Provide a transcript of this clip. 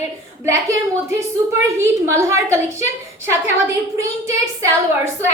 ব্ল্যাকের মধ্যে super hit Malhar collection, সাথে আমাদের প্রিন্টেড সালোয়ার। সো।